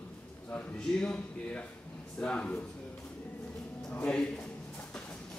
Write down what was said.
Vicino. Strango. Ok?